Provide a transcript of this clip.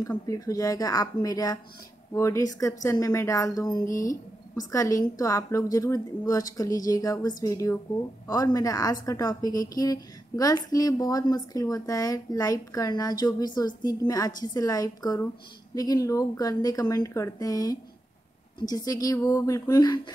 Complete हो जाएगा। आप मेरा वो डिस्क्रिप्शन में मैं डाल दूँगी उसका लिंक, तो आप लोग ज़रूर वॉच कर लीजिएगा उस वीडियो को। और मेरा आज का टॉपिक है कि गर्ल्स के लिए बहुत मुश्किल होता है लाइव करना। जो भी सोचती है कि मैं अच्छे से लाइव करूं, लेकिन लोग गंदे कमेंट करते हैं, जिससे कि वो बिल्कुल।